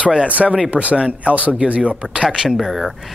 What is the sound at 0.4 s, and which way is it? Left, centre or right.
Speech, centre.